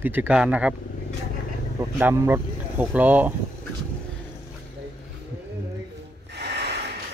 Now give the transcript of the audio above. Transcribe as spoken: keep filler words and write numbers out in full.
กิจการนะครับ รถดำรถหกล้อ